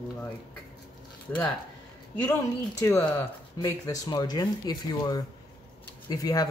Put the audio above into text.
Like that. You don't need to make this margin if you have